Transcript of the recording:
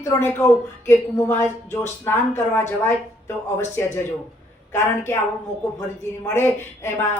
મિત્રોને કહું કે કુંભમાં જો સ્નાન કરવા જવાય તો અવશ્ય જજો, કારણ કે આવો મોકો ફરીથી નહીં મળે. એમાં.